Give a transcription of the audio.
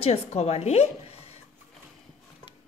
చేసుకోవాలి.